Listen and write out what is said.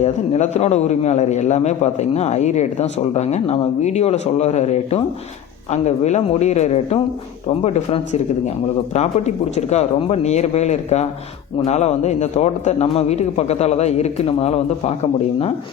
நிலத்தினோட உரிமையாளர் எல்லாமே பார்த்தீங்கன்னா ஹை ரேட்டு தான் சொல்கிறாங்க. நம்ம வீடியோவில் சொல்கிற ரேட்டும் அங்கே விலை முடிகிற ரேட்டும் ரொம்ப டிஃப்ரென்ஸ் இருக்குதுங்க. உங்களுக்கு ப்ராப்பர்ட்டி பிடிச்சிருக்கா, ரொம்ப நியர்பையில் இருக்கா, உங்களால் வந்து இந்த தோட்டத்தை நம்ம வீட்டுக்கு பக்கத்தால் தான் இருக்குது, நம்மளால் வந்து பார்க்க முடியும்னா.